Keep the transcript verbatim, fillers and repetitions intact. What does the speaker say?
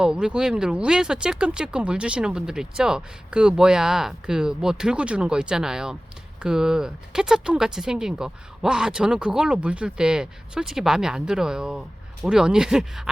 우리 고객님들 위에서 찔끔찔끔 물 주시는 분들 있죠? 그 뭐야, 그 뭐 들고 주는 거 있잖아요. 그 케첩통 같이 생긴 거. 와, 저는 그걸로 물 줄 때 솔직히 마음에 안 들어요. 우리 언니들.